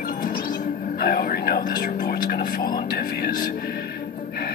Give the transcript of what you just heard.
I already know this report's gonna fall on deaf ears.